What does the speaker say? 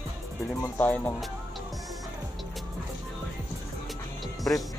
Bili muna tayo ng brief.